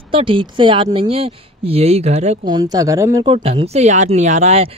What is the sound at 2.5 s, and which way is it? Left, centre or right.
Speech, centre.